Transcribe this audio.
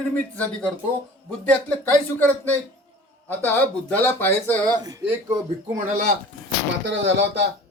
निर्मितीसाठी करतो. बुद्ध यातलं काही स्वीकारत नाही. आता बुद्धाला पाहायचं, एक भिक्खू म्हणाला, म्हातारा झाला होता.